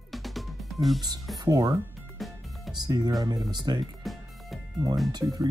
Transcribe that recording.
Oops, 4. See there, I made a mistake. 1, 2, 3,